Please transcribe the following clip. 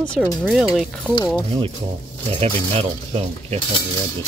Those are really cool. Really cool. They're heavy metal, too. Be careful of the edges.